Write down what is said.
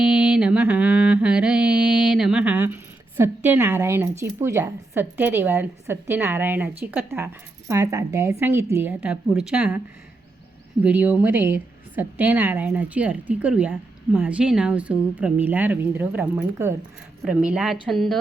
नमः, हरे नमः. सत्यनारायणाची पूजा, सत्यनारायणाची कथा 5 अध्याय सांगितली. आता पुढच्या व्हिडिओमध्ये सत्यनारायणाची आरती करूया. माझे नाव सौ प्रमिला रवींद्र ब्राह्मणकर. प्रमिला छंद.